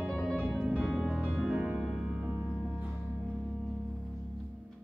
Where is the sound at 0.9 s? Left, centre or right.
Centre.